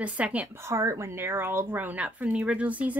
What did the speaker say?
The second part when they're all grown up from the original season.